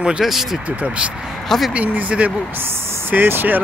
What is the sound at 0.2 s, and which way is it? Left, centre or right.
Speech, centre.